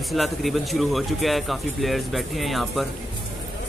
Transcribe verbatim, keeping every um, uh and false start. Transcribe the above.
सिलसिला तकरीबन शुरू हो चुका है, काफ़ी प्लेयर्स बैठे हैं यहाँ पर।